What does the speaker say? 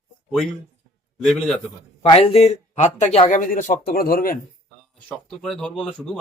ওই লেভেলে যেতে পারে। পায়েলদির হাতটা কি আগামী দিনে শক্ত করে ধরবেন? শক্ত করে ধরবো না শুধু।